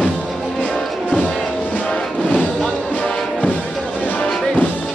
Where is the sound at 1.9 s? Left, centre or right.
Left.